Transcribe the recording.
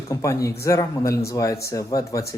Компанії Xera, модель називається V20.